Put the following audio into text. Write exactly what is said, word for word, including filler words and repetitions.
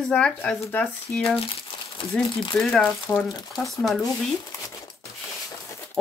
Gesagt, also das hier sind die Bilder von Cosma Lori.